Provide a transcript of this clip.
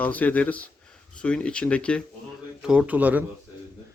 Tavsiye ederiz. Suyun içindeki tortuların.